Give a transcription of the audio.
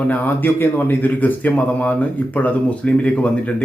ആദ്യമൊക്കെ എന്ന് പറഞ്ഞാൽ ഇതൊരു ക്രിസ്ത്യൻ മതമാണ്, ഇപ്പോഴത് മുസ്ലിമിലേക്ക് വന്നിട്ടുണ്ട്.